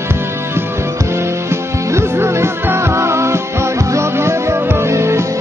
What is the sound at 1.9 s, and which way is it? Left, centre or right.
Music, right.